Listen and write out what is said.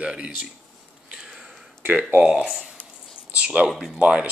That easy. Okay, off. So that would be minus.